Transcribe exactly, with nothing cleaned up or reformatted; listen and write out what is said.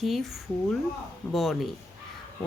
ফুল বনে।